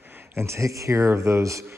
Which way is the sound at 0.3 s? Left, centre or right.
Right.